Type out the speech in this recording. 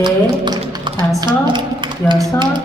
넷, 다섯, 여섯.